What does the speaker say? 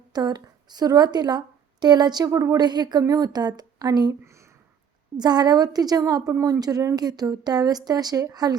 तर सुरुवातीला तेलाचे बुडबुडे हे कमी होतात आणि झाल्यावरती जेव्हा आपण मंचुरियन घेतो त्यावेळेस ते असे हलके.